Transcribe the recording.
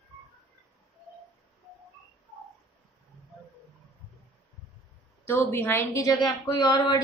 तो बिहाइंड की जगह आप कोई और वर्ड।